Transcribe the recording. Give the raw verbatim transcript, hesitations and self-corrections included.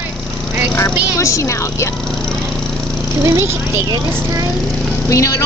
Are pushing out, yeah. Can we make it bigger this time? Well, you know, it